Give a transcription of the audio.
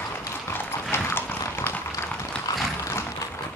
(no speech)